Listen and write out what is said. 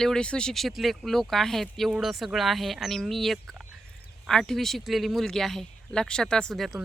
एवढे सुशिक्षित लोक आहेत, एवढं सगळं आहे आणि मी एक आठवी शिकलेली मुलगी आहे. लक्षात असू द्या.